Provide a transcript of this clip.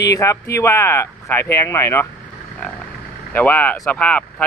ดีครับที่ว่าขายแพงหน่อยเนาะ แต่ว่าสภาพถ้า